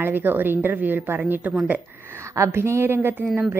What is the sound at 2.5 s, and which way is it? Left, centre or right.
Speech, right.